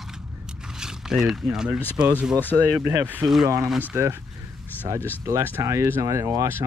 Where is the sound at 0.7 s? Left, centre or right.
Centre.